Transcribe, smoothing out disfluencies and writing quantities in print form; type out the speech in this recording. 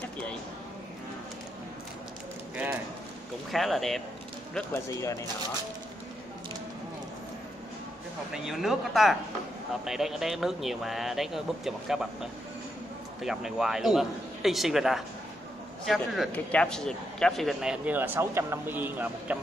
Chắc vậy. Ok. Cũng khá là đẹp, rất là gì rồi này nọ. Cái hộp này nhiều nước quá ta. Hộp này đấy nước nhiều mà, đấy có búp cho một cá bập nữa. Tôi gặp này hoài luôn á. Ê, secret à? Cháp secret. Cái cháp secret này hình như là 650 yên là 100.